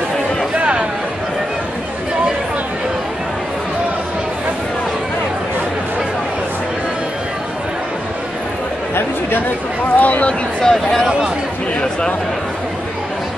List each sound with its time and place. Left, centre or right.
0.6 s chatter: right
9.9 s a sound: left
10.6 s speech: centre